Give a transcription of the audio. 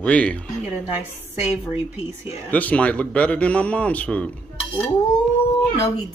We get a nice savory piece here. This might look better than my mom's food. Ooh, no, he